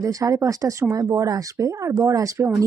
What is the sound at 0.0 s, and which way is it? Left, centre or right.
Speech, right.